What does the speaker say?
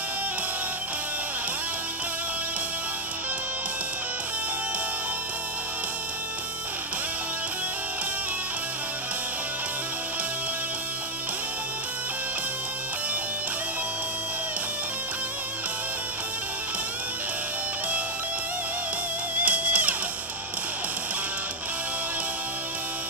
(no speech)